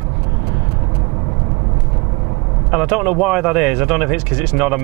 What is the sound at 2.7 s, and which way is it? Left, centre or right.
Speech, centre.